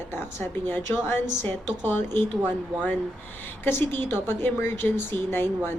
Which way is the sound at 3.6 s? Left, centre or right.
Left.